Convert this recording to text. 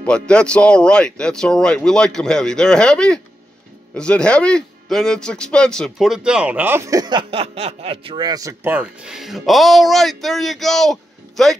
But that's all right. That's all right. We like them heavy. They're heavy? Is it heavy? Then it's expensive. Put it down, huh? Jurassic Park. All right, there you go. Thank